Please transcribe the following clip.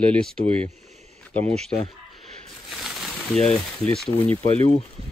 Для листвы, потому что я листву не палю.